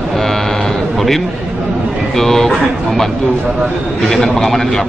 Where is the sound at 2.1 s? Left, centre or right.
Centre.